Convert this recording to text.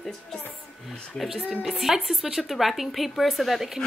I've just been busy. I like to switch up the wrapping paper so that they can